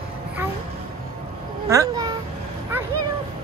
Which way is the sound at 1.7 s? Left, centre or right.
Centre.